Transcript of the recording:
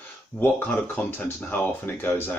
what kind of content and how often it goes out.